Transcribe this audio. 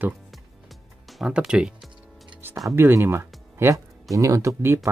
Tuh. Mantap cuy. Stabil ini mah ya. Ini untuk di